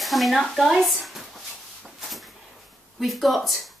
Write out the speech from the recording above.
Coming up, guys, we've got